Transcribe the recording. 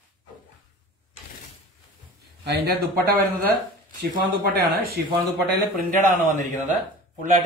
അതിന്റെ ദുപ്പട്ട വരുന്നത് ഷിഫോൺ ദുപ്പട്ടയാണ്. ഷിഫോൺ ദുപ്പട്ടയിൽ പ്രിന്റഡ് ആണ് വന്നിരിക്കുന്നത്. ഫുള്ളായിട്ട്.